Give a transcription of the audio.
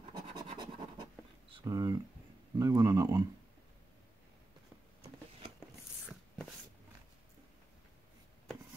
So no one on that one.